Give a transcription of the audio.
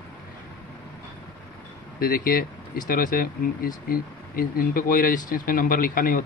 तो देखिए इस तरह से इन पे कोई रेजिस्टेंस में नंबर लिखा नहीं होता।